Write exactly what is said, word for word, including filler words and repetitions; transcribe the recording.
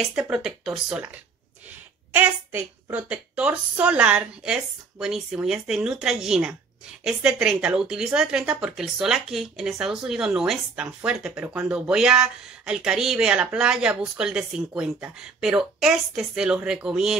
Este protector solar. Este protector solar es buenísimo y es de Neutrogena. Es de treinta, lo utilizo de treinta porque el sol aquí en Estados Unidos no es tan fuerte, pero cuando voy a, al Caribe, a la playa, busco el de cincuenta. Pero este se los recomiendo.